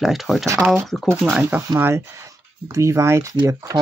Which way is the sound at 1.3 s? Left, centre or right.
Right.